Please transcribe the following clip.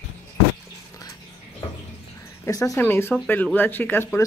Esta se me hizo peluda, chicas, por